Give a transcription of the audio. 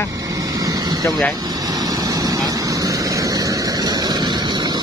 Chung vậy.